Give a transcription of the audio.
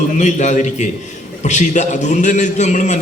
ഒന്നും ഇല്ലാതിരിക്കെ. പക്ഷെ ഇത് അതുകൊണ്ട് തന്നെ ഇത് നമ്മൾ.